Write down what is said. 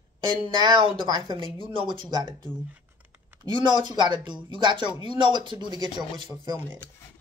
And now, Divine Feminine, you know what you got to do. You know what you got to do. You know what to do to get your wish fulfillment.